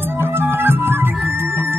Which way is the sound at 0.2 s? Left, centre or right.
Right.